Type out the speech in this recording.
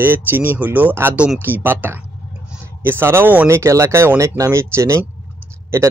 চিনি হলো আদমকি পাতা। এছাড়াও অনেক এলাকায় অনেক নামে চেনে। এটা।